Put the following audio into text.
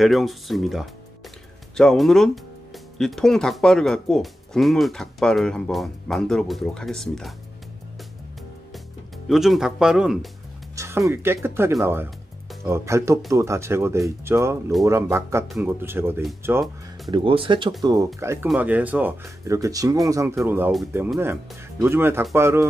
대령숙수입니다. 자, 오늘은 이 통 닭발을 갖고 국물 닭발을 한번 만들어 보도록 하겠습니다. 요즘 닭발은 참 깨끗하게 나와요. 발톱도 다 제거되어 있죠. 노란 막 같은 것도 제거되어 있죠. 그리고 세척도 깔끔하게 해서 이렇게 진공 상태로 나오기 때문에 요즘에 닭발은